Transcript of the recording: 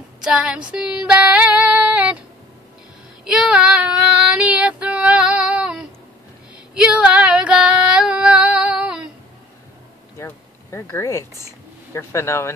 Times and bad, you are on your throne. You are God alone. You're great. You're phenomenal.